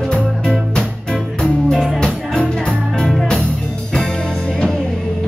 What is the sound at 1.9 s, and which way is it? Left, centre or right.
Music, centre.